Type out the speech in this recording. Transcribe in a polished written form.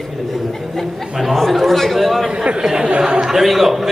Me to give an opinion. My mom endorses it. And there you go.